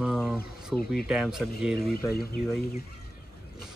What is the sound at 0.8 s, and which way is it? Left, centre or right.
Speech, left.